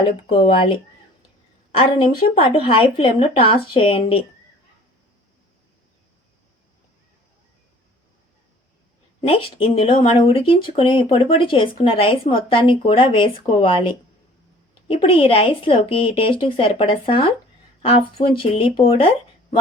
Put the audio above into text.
కలుపుకోవాలి. అర నిమిషం పాటు హై ఫ్లేమ్లో టాస్ చేయండి. నెక్స్ట్ ఇందులో మనం ఉడికించుకుని పొడి పొడి చేసుకున్న రైస్ మొత్తాన్ని కూడా వేసుకోవాలి. ఇప్పుడు ఈ రైస్లోకి టేస్ట్కి సరిపడా salt, half spoon chilli powder,